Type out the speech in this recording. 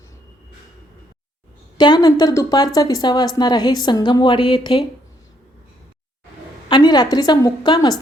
त्यानंतर दुपारचा विसावा असणार आहे संगमवाडी येथे आणि रात्रीचा मुक्काम.